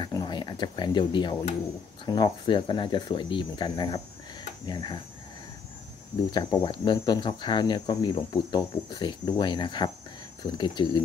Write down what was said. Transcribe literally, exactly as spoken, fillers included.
ๆหน่อยอาจจะแขวนเดี่ยวๆอยู่ข้างนอกเสื้อก็น่าจะสวยดีเหมือนกันนะครับ เนี่ยนะฮะ ดูจากประวัติเบื้องต้นคร่าวๆเนี่ยก็มีหลวงปู่โตปลุกเสกด้วยนะครับส่วนเกจิ